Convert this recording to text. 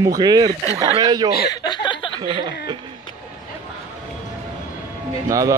Mujer, tu cabello. Nada.